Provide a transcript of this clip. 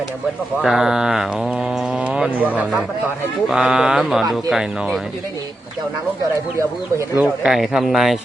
จ้า อ๋อ นี่บอกเลย ป้าหมอดูไก่น้อย อยู่ในนี้เจ้านางลงเจ้าใดผู้เดียวผู้อื่นบ่เห็น ลูกไก่ทำนาย